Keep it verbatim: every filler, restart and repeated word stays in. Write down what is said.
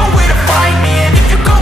Where to find me, and if you go.